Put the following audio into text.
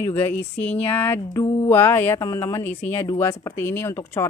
Juga isinya dua ya teman-teman, isinya dua seperti ini untuk corak.